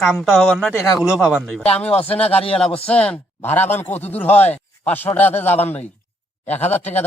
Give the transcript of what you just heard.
কামটা হবার না, টাকাগুলো পাবার নই। আমি অচেনা গাড়ি এলা বুঝছেন, ভাড়া বান কত দূর হয়, 500 টাকাতে যাবার নই, 1000 টাকা।